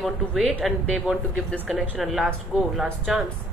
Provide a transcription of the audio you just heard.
Want to wait and they want to give this connection a last go, last chance.